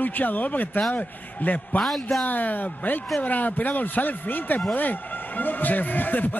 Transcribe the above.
Luchador, porque está la espalda, vértebra, pila dorsal, en fin, se puede.